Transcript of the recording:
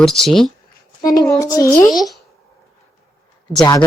గూర్చి దాన్ని గూర్చి. జాగ్రత్త.